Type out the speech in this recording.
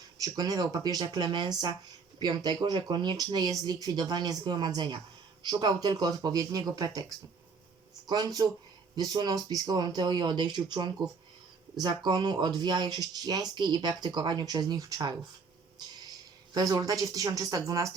Przekonywał papieża Klemensa V, że konieczne jest zlikwidowanie zgromadzenia. Szukał tylko odpowiedniego pretekstu. W końcu wysunął spiskową teorię o odejściu członków zakonu od wiary chrześcijańskiej i praktykowaniu przez nich czarów. W rezultacie w 1312